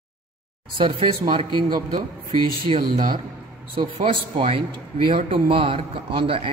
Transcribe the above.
Surface marking of the facial nerve. So first point, we have to mark on the